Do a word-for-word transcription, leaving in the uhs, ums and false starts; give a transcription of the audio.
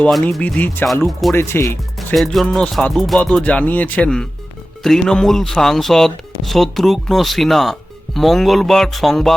দেওয়ানি বিধি চালু করেছে, সেজন্য সাধুবাদও জানিয়েছেন তৃণমূল সাংসদ শত্রুঘ্ন সিনহা। মঙ্গলবার সংবাদ।